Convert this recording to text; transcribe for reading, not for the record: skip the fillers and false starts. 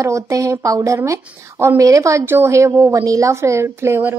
होते हैं पाउडर में, और मेरे पास जो है वो वनीला फ्लेवर।